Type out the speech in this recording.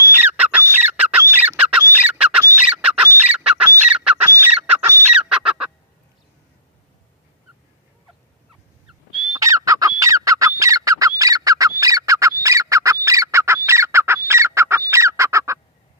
(no speech)